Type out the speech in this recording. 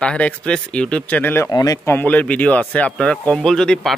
Taher express YouTube চ্যানেলে অনেক কম্বলের ভিডিও আছে। আপনারা কম্বল যদি